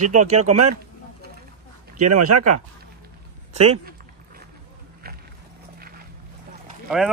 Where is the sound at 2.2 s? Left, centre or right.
Right.